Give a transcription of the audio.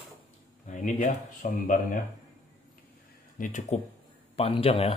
Nah, ini dia soundbarnya. Ini cukup panjang ya.